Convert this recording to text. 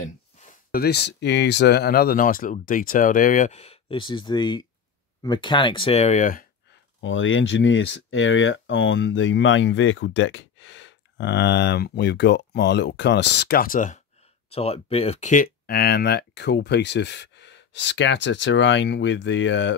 So this is another nice little detailed area. This is the mechanics area, or the engineers area on the main vehicle deck. We've got my little kind of scutter type bit of kit and that cool piece of scatter terrain with the